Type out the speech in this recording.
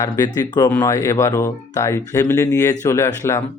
আর ব্যতিক্রম নয় এবারও, তাই ফ্যামিলি নিয়ে চলে আসলাম।